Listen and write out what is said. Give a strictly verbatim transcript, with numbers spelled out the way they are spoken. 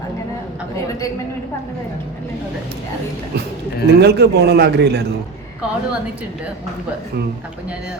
അങ്ങനെ ഒരു എന്റർടൈൻമെന്റിന് വേണ്ടി പറഞ്ഞതായിരിക്കും അല്ലേ? അറിയില്ല. നിങ്ങൾക്ക് പോകണമെന്ന് ആഗ്രഹമില്ലായിരുന്നു? കോള് വന്നിട്ടുണ്ട് മുമ്പ്. അപ്പൊ ഞാൻ.